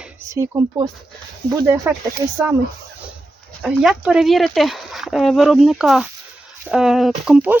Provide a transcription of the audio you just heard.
Свій компост. Буде ефект такий самий. Як перевірити виробника компосту?